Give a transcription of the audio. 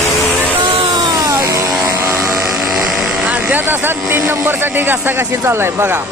अर्ध्या तासात 3 नंबर साठी घासाघाशी चालू आहे बघा.